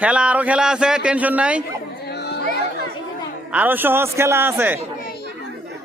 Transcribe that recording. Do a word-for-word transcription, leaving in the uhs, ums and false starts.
খেলা আরো খেলা আছে, টেনশন নাই, আরো সহজ খেলা আছে।